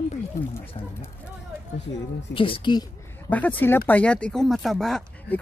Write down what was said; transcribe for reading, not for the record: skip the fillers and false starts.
Ang payat ng mga asawa. Cheski, bakit sila payat? Ikaw mataba.